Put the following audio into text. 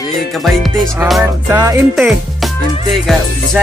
Eh, ka-20 sekarang. Sa MT. MT ka.